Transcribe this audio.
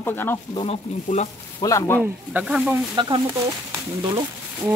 Pag ano, doon oh, yung pula. Wala ba? Daghan mo to, yung dulo.